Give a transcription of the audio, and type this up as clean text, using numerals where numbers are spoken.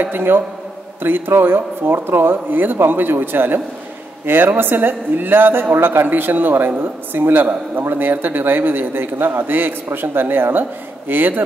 ആക്ടിങ്ങോ 3 ത്രോയോ 4 ത്രോയോ ഏത് പമ്പ് ചോദിച്ചാലും air vessel ഇല്ലാതെ ഉള്ള കണ്ടീഷൻ എന്ന് പറയുന്നത് സിമിലറാണ്. നമ്മൾ നേരത്തെ ഡിറൈവ് ചെയ്തേക്കുന്ന അതേ എക്സ്പ്രഷൻ തന്നെയാണ് ഏത്.